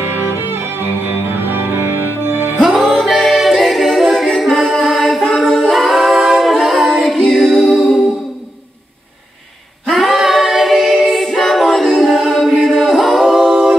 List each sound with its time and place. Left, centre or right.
0.0 s music: right
2.6 s a capella: centre
9.8 s a capella: centre